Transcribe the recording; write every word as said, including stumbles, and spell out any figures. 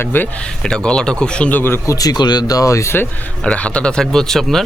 থাকবে। এটা গলাটা খুব সুন্দর করে কুচি করে দেওয়া হয়েছে। আর হাতাটা থাকবে হচ্ছে আপনার।